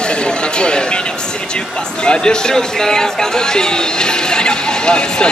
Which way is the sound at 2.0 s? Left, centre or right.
Centre.